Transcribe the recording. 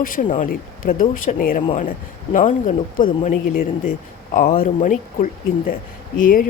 நாளில் பிரதோஷ நேரமான 4:30 மணியிலிருந்து 6 மணிக்குள் இந்த 7.